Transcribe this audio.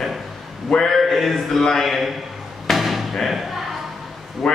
Where is the lion? Okay.